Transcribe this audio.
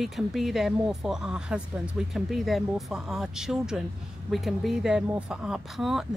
We can be there more for our husbands. We can be there more for our children. We can be there more for our partners.